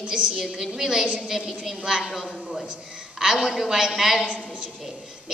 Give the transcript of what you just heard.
To see a good relationship between black girls and boys. I wonder why it matters to Bishopgate.